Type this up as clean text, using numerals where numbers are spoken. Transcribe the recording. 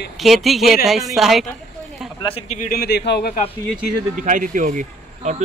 खेत ही खेत है इस साइड। प्लस इनकी वीडियो में देखा होगा कि आपकी ये चीज़ें दिखाई देती होगी। और।